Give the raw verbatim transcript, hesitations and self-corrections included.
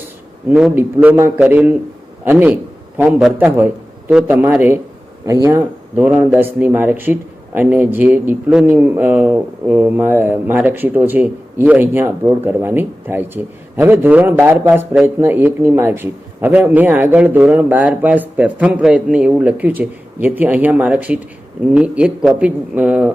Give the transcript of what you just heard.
નો diploma કરેલ અને form ભરતા હોય તો તમારે અહીંયા ધોરણ દસની માર્કશીટ અને જે ડિપ્લોની માર્કશીટો છે એ અહીંયા અપલોડ કરવાની થાય છે. હવે ધોરણ બાર પાસ પ્રયત્ન એકની માર્કશીટ. હવે મેં આગળ ધોરણ બાર પાસ પ્રથમ પ્રયત્ન એવું લખ્યું છે, જેથી અહીંયા માર્કશીટની એક કોપી.